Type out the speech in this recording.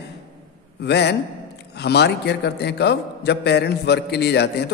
When हमारी care करते हैं कब, जब पेरेंट्स वर्क के लिए जाते हैं। तो।